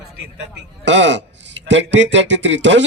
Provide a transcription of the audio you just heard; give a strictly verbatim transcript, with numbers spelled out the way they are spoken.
Thirty thirty three thousand.